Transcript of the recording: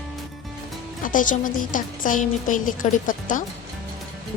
आता याच्यामध्ये टाकचा आहे मी पहिले कढीपत्ता.